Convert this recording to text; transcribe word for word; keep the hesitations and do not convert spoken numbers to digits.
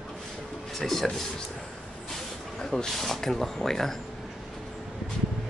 As I said, this is the Coast Walk in La Jolla.